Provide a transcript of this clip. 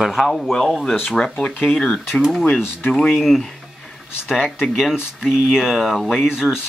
But how well this Replicator 2 is doing stacked against the Lazer